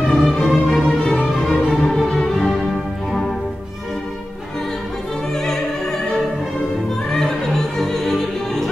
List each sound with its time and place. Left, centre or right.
0.1 s music: centre
5.3 s music: centre
7.1 s music: centre